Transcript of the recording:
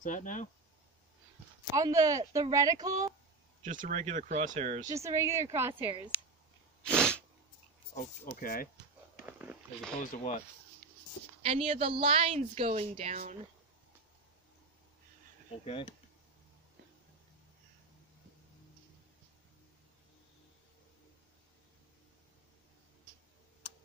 What's that now? On the reticle. Just the regular crosshairs. Just the regular crosshairs. Okay. As opposed to what? Any of the lines going down. Okay.